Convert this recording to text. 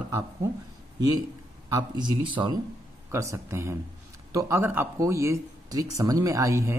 आपको ये आप इजीली सॉल्व कर सकते हैं। तो अगर आपको ये ट्रिक समझ में आई है।